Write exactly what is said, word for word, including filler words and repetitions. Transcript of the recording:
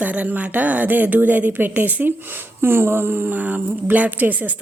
అనమాట. అదే దూది అది పెట్టేసి బ్లాక్ చేసేస్తారు.